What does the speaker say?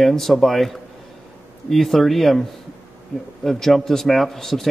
So by E30, I've jumped this map substantially.